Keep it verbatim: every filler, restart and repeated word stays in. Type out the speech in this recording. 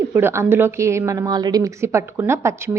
ఇప్పుడు అందులోకి మనం ఆల్రెడీ మిక్సీ పట్టుకున్న పచ్చిమిర్చి.